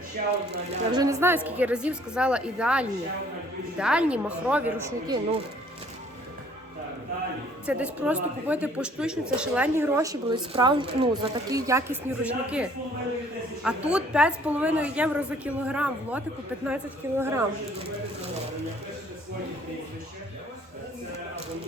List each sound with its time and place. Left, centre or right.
0.2 s speech: right
0.9 s speech: centre
7.7 s speech: centre